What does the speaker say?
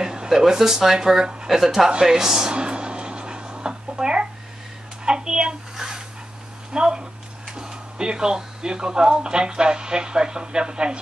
That with the sniper at the top base. Where? I see him. Nope. Vehicle's up. Tank's back, tank's back. Someone's got the tank.